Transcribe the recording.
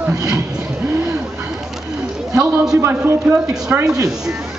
Held onto by four perfect strangers.